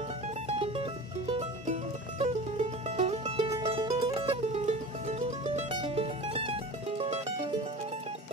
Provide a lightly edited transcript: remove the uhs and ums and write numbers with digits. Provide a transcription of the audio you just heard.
(no speech)